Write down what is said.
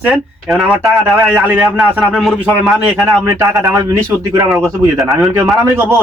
এখন আমার টাকাটা ভাই, আলী ভাই আপনি আছেন, আপনার মুরব্বী সবাই মানে এখানে আপনি টাকাটা আমার নিষ্পত্তি করে আমার কাছে বুঝিয়ে দেন। আমি ওকে মারামারি করবো।